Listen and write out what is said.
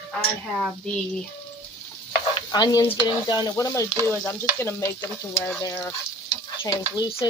I have the onions getting done, and what I'm going to do is I'm just going to make them to where they're translucent.